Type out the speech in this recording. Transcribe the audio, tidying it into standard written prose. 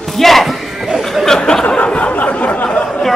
Yes!